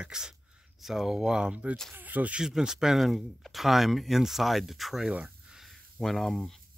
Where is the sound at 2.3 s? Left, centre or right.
Centre.